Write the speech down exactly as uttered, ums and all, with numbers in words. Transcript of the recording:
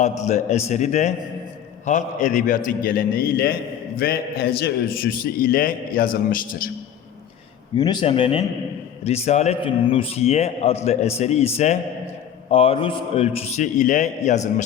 Adlı eseri de halk edebiyatı geleneğiyle ve hece ölçüsü ile yazılmıştır. Yunus Emre'nin Risaletün Nushiye adlı eseri ise aruz ölçüsü ile yazılmıştır.